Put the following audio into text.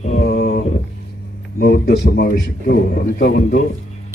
ಬೌದ್ಧ ಸಮಾವೇಶಕ್ಕೂ ಅಂಥ ಒಂದು.